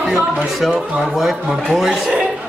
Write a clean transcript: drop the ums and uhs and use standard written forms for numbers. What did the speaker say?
Myself, my wife, my boys.